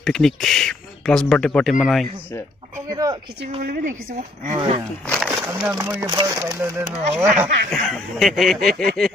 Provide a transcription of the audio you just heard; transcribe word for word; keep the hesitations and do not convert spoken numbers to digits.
Picnic plus birthday party manai.